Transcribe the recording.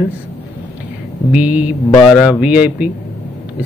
B12 VIP।